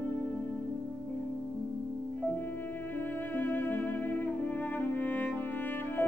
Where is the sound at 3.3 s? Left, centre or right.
Left.